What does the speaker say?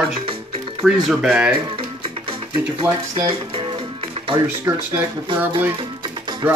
Freezer bag. Get your flank steak or your skirt steak preferably. Dry.